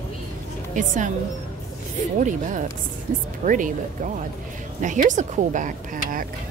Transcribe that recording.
It's 40 bucks. It's pretty, but God. Now here's a cool backpack.